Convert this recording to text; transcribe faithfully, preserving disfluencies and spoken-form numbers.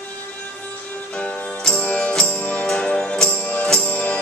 (no speech)